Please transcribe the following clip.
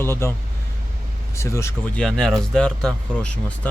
Холодом. Сидушка водія не роздерта, в хорошому стані.